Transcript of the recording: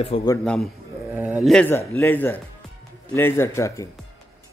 Forgot নাম, laser tracking.